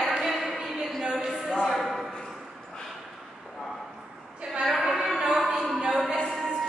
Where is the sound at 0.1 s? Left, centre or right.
Centre.